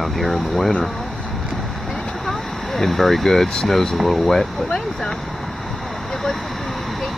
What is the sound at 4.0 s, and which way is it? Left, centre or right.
Speech, centre.